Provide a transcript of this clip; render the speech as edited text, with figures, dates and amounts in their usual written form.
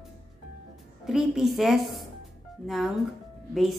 3 pieces ng base.